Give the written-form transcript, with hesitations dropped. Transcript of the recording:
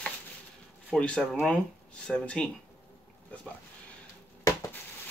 47 Rome, 17. Let's buy.